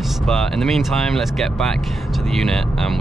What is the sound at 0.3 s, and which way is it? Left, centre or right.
Speech, centre.